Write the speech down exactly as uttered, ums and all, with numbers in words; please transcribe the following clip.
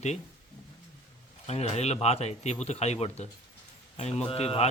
ते आणि राहिलेलं भात आहे ते फक्त खाली पडतं आणि मग ते भात.